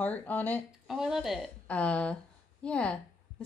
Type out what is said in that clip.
Heart on it. Oh, I love it. Yeah.